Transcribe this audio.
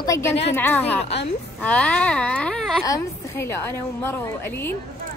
طقمتي معاها. أمس تخيلوا أنا ومروه والين.